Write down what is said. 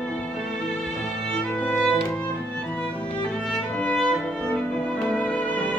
(no speech)